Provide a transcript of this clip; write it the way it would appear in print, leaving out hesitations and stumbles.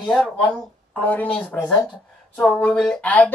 Here one chlorine is present. So we will add